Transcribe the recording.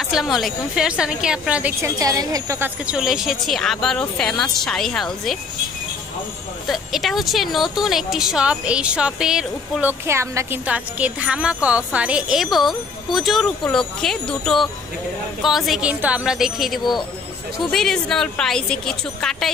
আসসালামু আলাইকুম ফিয়ার্স, আমি কি আপনারা দেখছেন চ্যানেল হেল্পটক। আজকে চলে এসেছি আবারও ফেমাস শাড়ি হাউসে। তো এটা হচ্ছে নতুন একটি শপ। এই শপের উপলক্ষে আমরা কিন্তু আজকে ধামাকা অফারে এবং পুজোর উপলক্ষে দুটো কজে কিন্তু আমরা দেখিয়ে দিব খুবই রিজনেবল প্রাইসে কিছু কাটাই।